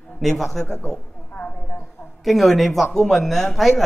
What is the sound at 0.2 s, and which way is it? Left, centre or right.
Speech, centre.